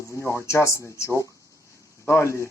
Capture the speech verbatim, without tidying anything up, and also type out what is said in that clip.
В нього часничок. Далі.